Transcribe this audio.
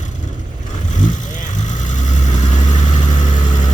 เนี่ย